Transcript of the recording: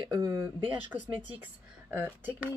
BH Cosmetics Take Me.